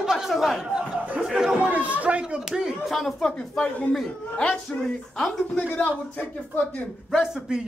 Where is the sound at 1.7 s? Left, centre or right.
Right; by 2.7 s centre.